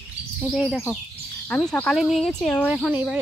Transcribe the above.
এই যে দেখো, আমি সকালে নিয়ে গেছি, ও এখন এবার।